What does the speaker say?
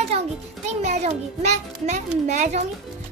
जाऊंगी, नहीं मैं जाऊंगी, मैं जाऊंगी।